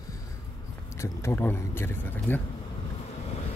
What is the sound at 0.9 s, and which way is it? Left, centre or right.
Speech, centre.